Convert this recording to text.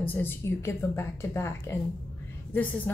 Is you give them back to back, and this is not.